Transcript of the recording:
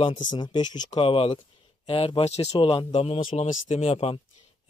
Bağlantısını 5.5 kV'lık. Eğer bahçesi olan, damlama sulama sistemi yapan,